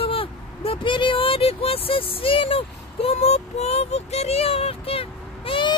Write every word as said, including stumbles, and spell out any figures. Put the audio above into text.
Do periódico assassino como o povo carioca. É.